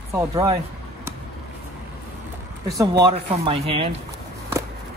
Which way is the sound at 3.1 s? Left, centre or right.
Right.